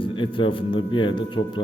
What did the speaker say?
Etrafında bir yerde toprağa.